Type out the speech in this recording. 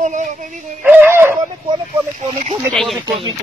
ไม่กลัว ไม่กลัว ไม่กลัว ไม่กลัว ไม่กลัว ไม่กลัว ไม่กลัว